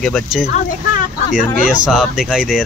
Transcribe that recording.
के बच्चे, ये सांप दिखाई दे।